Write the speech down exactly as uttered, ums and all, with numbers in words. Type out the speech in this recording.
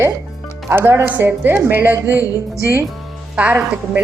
அதோடு சேர்த்து மிளகு, இஞ்சி, காரத்துக்கு மிளகு.